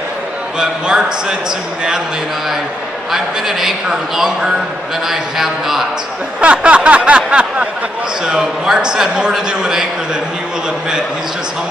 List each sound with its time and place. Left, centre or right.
0.6 s a man's voice: centre
3.1 s a man's voice: centre
6.4 s a sound: centre
8.3 s a man's voice: centre